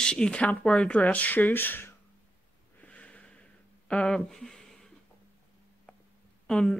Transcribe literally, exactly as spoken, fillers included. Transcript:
You can't wear dress shoes. Um, on.